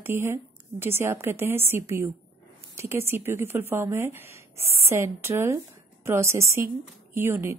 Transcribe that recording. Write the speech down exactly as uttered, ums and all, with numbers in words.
है जिसे आप कहते हैं C P U. ठीक है, C P U की फुल फॉर्म है central processing unit.